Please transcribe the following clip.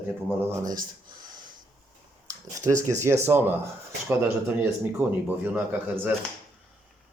Pomalowane jest. Wtrysk jest Jesona. Szkoda, że to nie jest Mikuni, bo w Junakach RZ.